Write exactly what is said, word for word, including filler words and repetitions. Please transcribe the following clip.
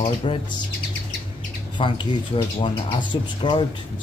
Hybrids. Thank you to everyone that has subscribed.